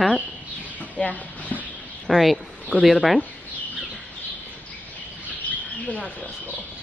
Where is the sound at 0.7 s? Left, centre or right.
Left.